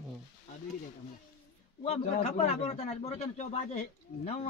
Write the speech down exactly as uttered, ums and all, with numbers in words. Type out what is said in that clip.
आ ॿेड़ी रे कम उहा मूंखे ख़बर आहे। ॿोरचन ॿोरचन चयो बाजे नौ।